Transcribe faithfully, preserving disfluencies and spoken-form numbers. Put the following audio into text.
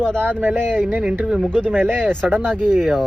ಅದಾದಮೇಲೆ ಇನ್ನೇನು ಇಂಟರ್ವ್ಯೂ ಮುಗಿದ ಮೇಲೆ ಸಡನ್ನಾಗಿ.